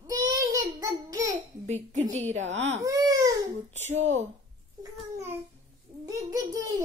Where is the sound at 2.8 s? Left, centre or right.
Centre.